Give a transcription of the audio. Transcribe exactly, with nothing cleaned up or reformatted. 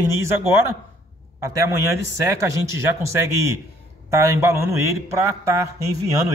Verniz agora. Até amanhã ele seca, a gente já consegue tá embalando ele pra tá enviando.